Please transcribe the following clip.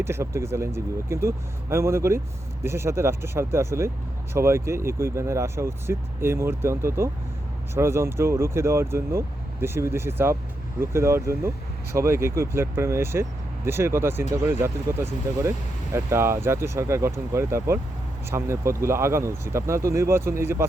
এটা সবথেকে চ্যালেঞ্জিং বিষয়। কিন্তু আমি মনে করি দেশের সাথে, রাষ্ট্রের স্বার্থে আসলে সবাইকে একই ব্যানারে আসা উচিত এই মুহূর্তে, অন্তত ষড়যন্ত্র রুখে দেওয়ার জন্য, দেশি বিদেশি চাপ রুখে দেওয়ার জন্য সবাইকে একই প্ল্যাটফর্মে এসে দেশের কথা চিন্তা করে, জাতির কথা চিন্তা করে একটা জাতীয় সরকার গঠন করে তারপর সামনের পথগুলো আগানো উচিত। আপনারা তো নির্বাচন এই যে 5